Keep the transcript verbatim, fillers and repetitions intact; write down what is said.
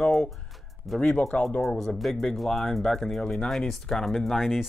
Know, the Reebok Outdoor was a big, big line back in the early nineties to kind of mid nineties.